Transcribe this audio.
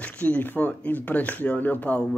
Schifo, impressione o paura.